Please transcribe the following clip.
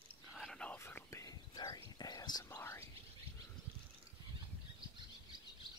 I don't know if it'll be very ASMR-y.